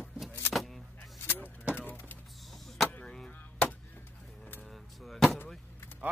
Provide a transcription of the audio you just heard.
Magazine, barrel, spring, and slide assembly.